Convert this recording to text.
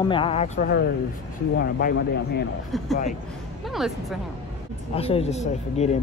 I asked for her, she wanted to bite my damn hand off. Like, don't listen to him. I should just say forget it.